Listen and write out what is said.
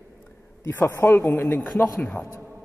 Die Verfolgung in den Knochen hat.